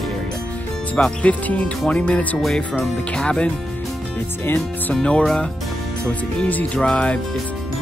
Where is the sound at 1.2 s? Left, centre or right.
Left.